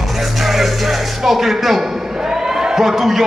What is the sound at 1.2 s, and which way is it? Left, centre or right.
A man's voice, centre.